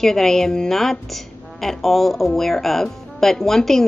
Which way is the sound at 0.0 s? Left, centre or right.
Centre.